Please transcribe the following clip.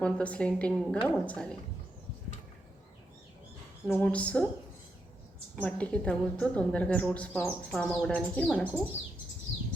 కొంత స్లేంటింగ్గా ఉంచాలి. నోట్స్ మట్టికి తగులుతూ తొందరగా రూట్స్ ఫామ్ అవ్వడానికి మనకు.